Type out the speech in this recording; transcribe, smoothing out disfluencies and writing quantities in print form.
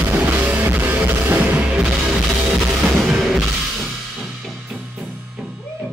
(no speech)